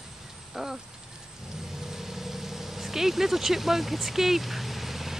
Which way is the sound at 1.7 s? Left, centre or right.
Centre.